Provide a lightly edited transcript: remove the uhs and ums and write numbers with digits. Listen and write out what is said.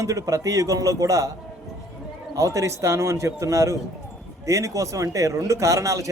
భగవంతుడు ప్రతి యుగంలో కూడా అవతరిస్తాను అని చెప్తున్నారు. దేనికోసం అంటే రెండు కారణాల.